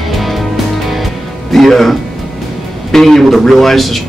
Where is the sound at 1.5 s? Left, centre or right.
Centre.